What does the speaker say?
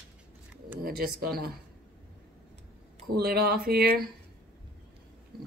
We're just gonna cool it off here.